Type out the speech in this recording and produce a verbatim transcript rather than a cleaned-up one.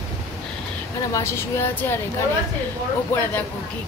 এখানে মাসি শুয়ে আছে, আর এখানে ওপরে দেখো কি।